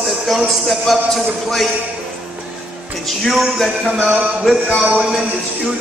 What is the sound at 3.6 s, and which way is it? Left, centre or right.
Music, centre.